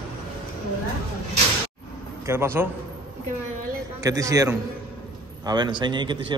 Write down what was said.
¿Qué pasó? Que me duele tanto. ¿Qué te hicieron? A ver, enseña ahí qué te hicieron.